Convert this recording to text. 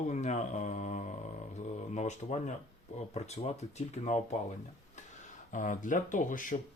Налаштування працювати тільки на опалення. Для того, щоб